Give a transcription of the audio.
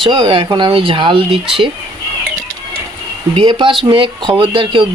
এখন আমি ঝাল দিচ্ছি। বিএ পাস মেয়ে খবরদার কেউ।